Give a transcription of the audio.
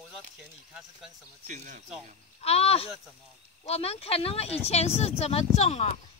我说田里它是跟什么植物种？啊，还是怎么？我们可能以前是怎么种哦？